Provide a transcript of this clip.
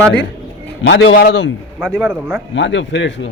মাদির? মাদিও 12 দম। মাদি 12 দম না? মাদিও ফ্রেশ।